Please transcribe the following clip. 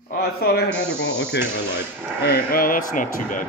Oh, I thought I had another ball. Okay, I lied. All right, well, that's not too bad.